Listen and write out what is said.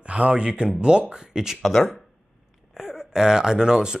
How you can block each other. I don't know.